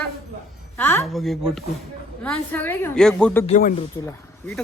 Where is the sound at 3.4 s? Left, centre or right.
Left.